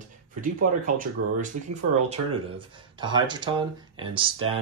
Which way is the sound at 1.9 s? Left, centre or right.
Centre.